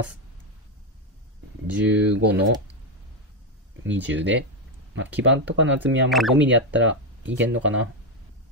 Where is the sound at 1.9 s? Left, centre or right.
Centre.